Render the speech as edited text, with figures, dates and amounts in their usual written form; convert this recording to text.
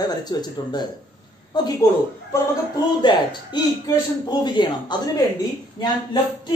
വരച്ചു വെച്ചിട്ടുണ്ട്, നോക്കിക്കോളൂ. അപ്പൊ നമുക്ക് പ്രൂവ് that, ഈ ഇക്വേഷൻ പ്രൂവ് ചെയ്യണം. അതിനുവേണ്ടി ഞാൻ ലെഫ്റ്റ്